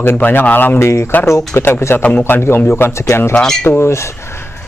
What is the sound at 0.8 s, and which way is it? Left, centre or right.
Speech, left.